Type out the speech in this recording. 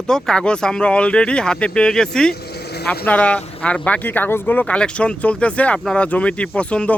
কাগজ আমরা অলরেডি হাতে পেয়ে গেছি। আপনারা আর বাকি কাগজগুলো কালেকশন চলতেছে। আপনারা জমিটি পছন্দ।